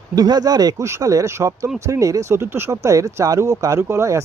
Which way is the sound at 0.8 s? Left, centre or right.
Right.